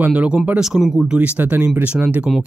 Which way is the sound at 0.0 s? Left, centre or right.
Right.